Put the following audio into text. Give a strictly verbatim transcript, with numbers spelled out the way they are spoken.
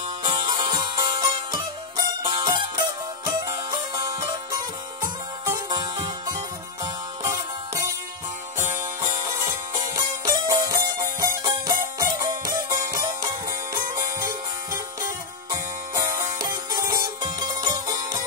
(no speech)